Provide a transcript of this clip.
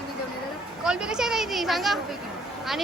कोलबी कशी आहे ताई ती सांगा. आणि.